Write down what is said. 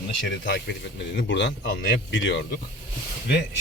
Şeridi takip edip etmediğini buradan anlayabiliyorduk. Ve